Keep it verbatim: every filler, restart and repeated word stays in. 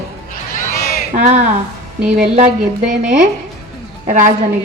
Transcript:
ಹಾಂ, ನೀವೆಲ್ಲ ಗೆದ್ದೇನೆ ರಾಜನಿಗೆ.